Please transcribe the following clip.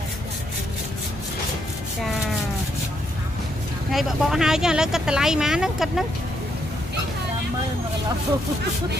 ចាហើយបបកហើយចឹងឥឡូវគិតតម្លៃប៉ុន្មានហ្នឹងគិតហ្នឹង 50000 1គីឡូ។